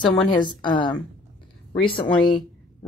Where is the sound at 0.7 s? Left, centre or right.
Centre.